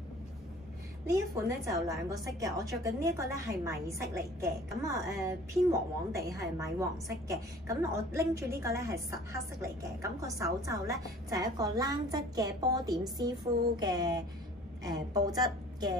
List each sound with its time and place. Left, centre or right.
1.0 s a woman's voice: centre